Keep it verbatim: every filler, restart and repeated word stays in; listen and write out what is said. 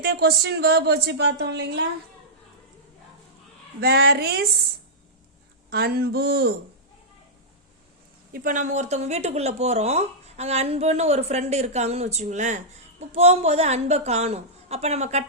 இதே question verb வச்சு பார்த்தோம் இல்லைங்களா? Where is Anbu? இப்போ நம்ம ஒருத்தவங்க வீட்டுக்குள்ளே போகிறோம். அங்கே அன்புன்னு ஒரு ஃப்ரெண்டு இருக்காங்கன்னு வச்சுங்களேன். இப்போ போகும்போது அன்பை காணும். அப்போ நம்ம கட்.